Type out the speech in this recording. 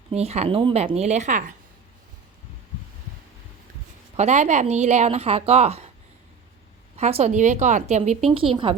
นี่ค่ะนุ่มแบบนี้เลยค่ะ พอได้แบบนี้แล้วนะคะ ก็ พักส่วนนี้ไว้ก่อนเตรียมวิปปิ้งครีมค่ะ